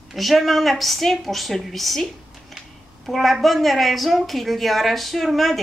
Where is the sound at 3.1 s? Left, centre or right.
Centre.